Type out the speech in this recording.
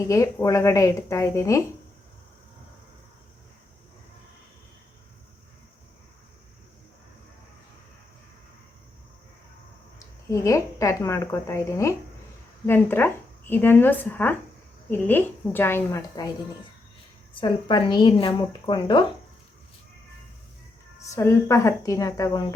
ಹೀಗೆ ಒಳಗಡೆ ಇಡ್ತಾ ಇದ್ದೀನಿ. ಹೀಗೆ ಟರ್ನ್ ಮಾಡ್ಕೋತಾ ಇದ್ದೀನಿ. ನಂತರ ಇದನ್ನು ಸಹ ಇಲ್ಲಿ ಜಾಯಿನ್ ಮಾಡ್ತಾ ಇದ್ದೀನಿ. ಸ್ವಲ್ಪ ನೀರನ್ನ ಮುಟ್ಕೊಂಡು ಸ್ವಲ್ಪ ಹತ್ತಿನ ತಗೊಂಡು.